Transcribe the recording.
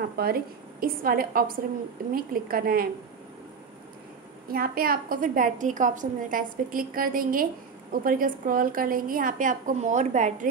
पर इस वाले ऑप्शन में क्लिक करना है। यहाँ पे आपको फिर बैटरी का ऑप्शन मिलता है, इस पर क्लिक कर देंगे। ऊपर के स्क्रॉल कर लेंगे, यहाँ पे आपको मोर बैटरी।